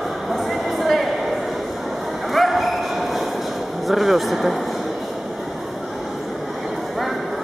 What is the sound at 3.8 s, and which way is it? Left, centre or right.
Speech, centre.